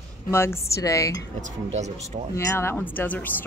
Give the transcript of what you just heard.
mugs today. It's from Desert Storm. Yeah, that one's Desert Storm.